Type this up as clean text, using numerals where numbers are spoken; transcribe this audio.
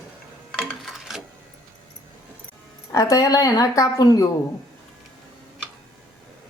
आता याला आहे ना कापून घेऊ.